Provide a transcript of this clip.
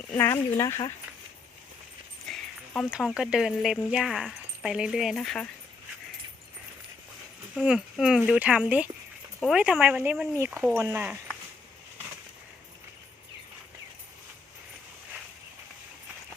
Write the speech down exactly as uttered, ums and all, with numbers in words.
น้ำอยู่นะคะ ออมทองก็เดินเล็มหญ้าไปเรื่อยๆนะคะ อืมอืมดูทำดิโอ้ยทำไมวันนี้มันมีโคลนน่ะ